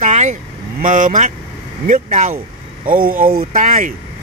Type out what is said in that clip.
Tái, mờ mắt, nhức đầu, ù ù tai.